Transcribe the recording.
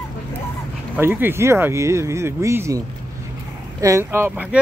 You can hear how he is. He's wheezing. And I guess.